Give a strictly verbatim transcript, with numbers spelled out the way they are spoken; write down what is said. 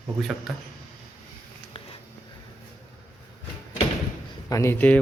बघू शकता. आणि इथे.